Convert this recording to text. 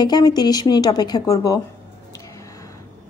আমি 30 মিনিট অপেক্ষা করব।